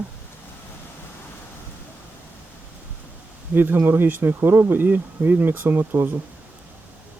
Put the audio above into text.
Від геморагічної хвороби і від міксоматозу.